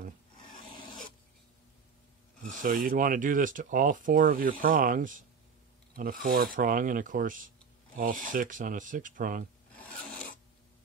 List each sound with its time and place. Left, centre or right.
2.6 s speech: right
6.2 s speech: right
9.8 s filing: centre